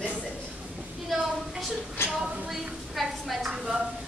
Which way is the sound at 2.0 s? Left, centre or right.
Left.